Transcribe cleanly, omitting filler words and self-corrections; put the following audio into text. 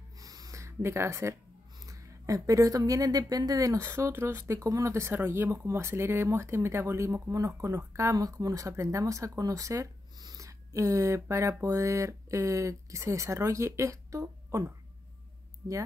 De cada ser. Pero también depende de nosotros, de cómo nos desarrollemos, cómo aceleremos este metabolismo, cómo nos conozcamos, cómo nos aprendamos a conocer para poder que se desarrolle esto o no, ¿ya?